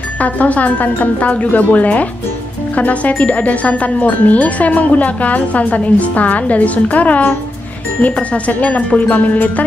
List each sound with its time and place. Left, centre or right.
0.2 s a woman's voice: left